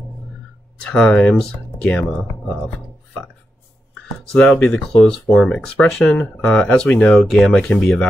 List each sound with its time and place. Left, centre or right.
0.8 s speech: centre
1.8 s speech: centre
4.6 s speech: centre
7.2 s speech: centre
7.5 s speech: centre